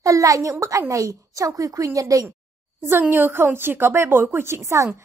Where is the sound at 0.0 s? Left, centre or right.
Right.